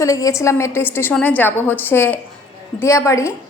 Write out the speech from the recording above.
চলে গিয়েছিলাম মেট্রো স্টেশনে, যাব হচ্ছে দিয়াবাড়ি।